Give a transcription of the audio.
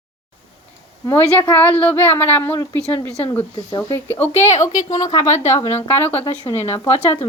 মইজা খাওয়ার লোভে আমার আম্মুর পিছন পিছন ঘুরতেছে। ওকে ওকে ওকে কোনো খাবার দেওয়া হবে না, কারো কথা শুনে না, পচা তুমি।